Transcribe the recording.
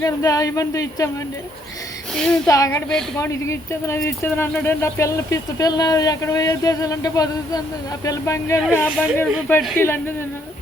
దాయమంది ఇచ్చామండి. మేము తాకట్టు పెట్టుకొని ఇది ఇచ్చేది అది ఇచ్చేది అన్నాడండి. ఆ పిల్ల పిచ్చ పిల్ల ఎక్కడ పోయే దేశాలంటే బతుకుతుంది. ఆ పిల్ల బంగారు, ఆ బంగారు పట్టీలు అన్నీ.